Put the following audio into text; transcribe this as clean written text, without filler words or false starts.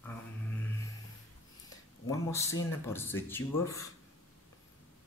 One more thing about the giraffe.